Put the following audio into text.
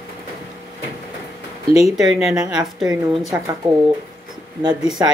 Later na ng afternoon, saka ko na-decide.